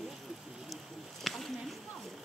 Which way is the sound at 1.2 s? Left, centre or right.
Centre.